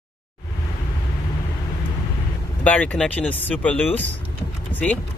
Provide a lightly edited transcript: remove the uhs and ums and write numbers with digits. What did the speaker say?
The battery connection is super loose. See?